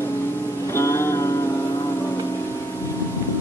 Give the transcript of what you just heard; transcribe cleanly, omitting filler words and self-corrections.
(no speech)